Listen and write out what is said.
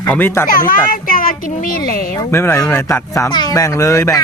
เอามีดตัดเอามีดตัด จะมากินมีดแล้ว ไม่เป็นไรไม่เป็นไรตัดสามแบ่งเลยแบ่ง